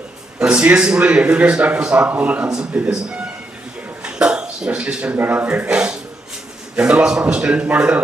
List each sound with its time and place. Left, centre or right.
0.3 s a man's voice: centre
4.0 s dishes: centre
5.1 s a man's voice: right